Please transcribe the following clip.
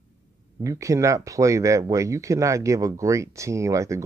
You cannot play that way. You cannot give a great team like the